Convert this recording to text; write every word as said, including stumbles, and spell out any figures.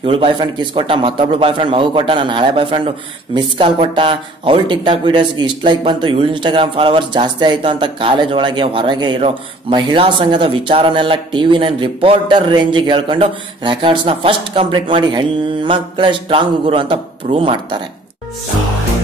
ಇವಳು boy friend kiss ಕೊಟ್ಟ, ಮತ್ತೊಬ್ಳು boy friend ಮಗು ಕೊಟ್ಟ, ನನ್ನ ಹಳೆ boy friend miss call ಕೊಟ್ಟ, ಅವಳು ಟಿಕ್ ಟಾಕ್ ವಿಡಿಯೋಸ್ಗೆ ಇಷ್ಟು ಲೈಕ್ ಬಂತು, ಇವಳು ಇನ್ಸ್ಟಾಗ್ರಾಮ್ ಫಾಲೋವರ್ಸ್ ಜಾಸ್ತಿ ಆಯಿತು ಅಂತ ಕಾಲೇಜ್ ಒಳಗೆ ಹೊರಗೆ ಇರೋ ಮಹಿಳಾ ಸಂಘದ ವಿಚಾರನೆಲ್ಲ TV nine reporter ರೇಂಜಿಗೆ ಹೇಳ್ಕೊಂಡು ರೆಕಾರ್ಡ್ಸ್ನ ಫಸ್ಟ್ ಕಂಪ್ಲೀಟ್ ಮಾಡಿ ಹೆಣ್ಮಕ್ಳೇ ಸ್ಟ್ರಾಂಗ್ ಗುರು ಅಂತ ಪ್ರೂವ್ ಮಾಡ್ತಾರೆ.